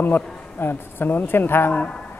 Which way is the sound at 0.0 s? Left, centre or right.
Left.